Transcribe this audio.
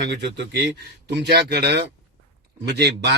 सांगू इच्छितो की तुमच्याकडं म्हणजे.